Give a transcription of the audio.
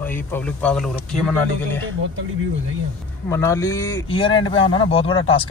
भाई पब्लिक पागल हो रखी है मनाली के लिए, बहुत तगड़ी भीड़ हो जाएगी। मनाली ईयर एंड पे आना ना बहुत बड़ा टास्क।